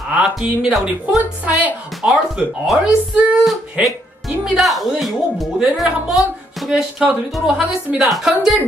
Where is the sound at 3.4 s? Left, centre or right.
Centre.